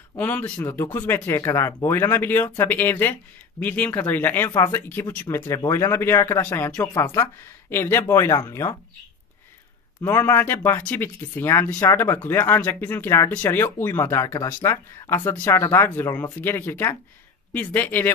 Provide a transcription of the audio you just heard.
Onun dışında 9 metreye kadar boylanabiliyor. Tabi evde bildiğim kadarıyla en fazla 2,5 metre boylanabiliyor arkadaşlar. Yani çok fazla evde boylanmıyor. Normalde bahçe bitkisi, yani dışarıda bakılıyor. Ancak bizimkiler dışarıya uymadı arkadaşlar. Aslında dışarıda daha güzel olması gerekirken biz de eve